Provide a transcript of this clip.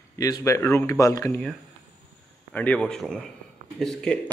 ये इस रूम की बालकनी है एंड ये वॉशरूम है। इसके।